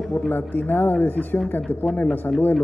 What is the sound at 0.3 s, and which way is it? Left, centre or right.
A woman's voice, left.